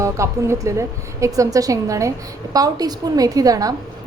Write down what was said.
कापून घेतलेलं आहे, 1 चमचा शेंगदाणे, पाव टीस्पून मेथीदाणा.